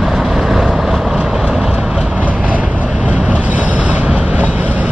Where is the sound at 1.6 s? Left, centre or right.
Right.